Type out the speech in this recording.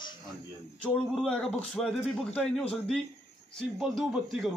हाँ जी, हाँ जी। चोलू भरवाया का बक्सवा दे भी, भगताई नहीं हो सकती, सिंपल धूप बत्ती करो।